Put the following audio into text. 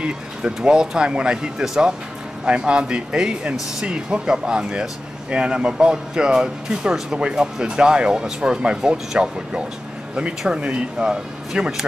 The dwell time when I heat this up. I'm on the A and C hookup on this, and I'm about 2/3 of the way up the dial as far as my voltage output goes. Let me turn the fume extractor.